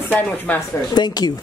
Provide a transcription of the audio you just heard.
Sandwich Master. Thank you.